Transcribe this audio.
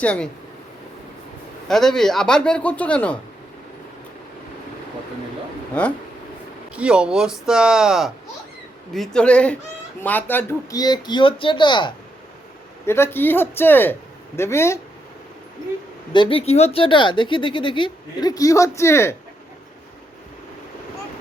আমি। হ্যাঁ দেবী, আবার বের করছো কেন? কত নিল? হ্যাঁ, কি অবস্থা, ভিতরে মাথা ঢুকিয়ে কি হচ্ছে এটা? এটা কি হচ্ছে দেবী? দেবী কি হচ্ছে এটা? দেখি দেখি দেখি, এটা কি হচ্ছে?